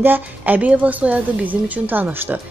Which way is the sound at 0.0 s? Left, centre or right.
Right.